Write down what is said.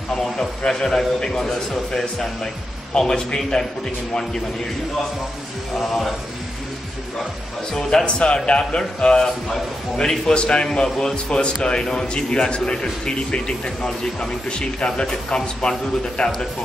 Amount of pressure I'm putting on the surface and like how much paint I'm putting in one given area. So that's Dabbler. Very first time, world's first GPU accelerated 3D painting technology coming to Shield tablet. It comes bundled with the tablet for